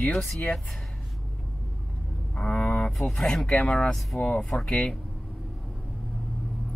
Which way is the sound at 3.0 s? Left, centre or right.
Centre.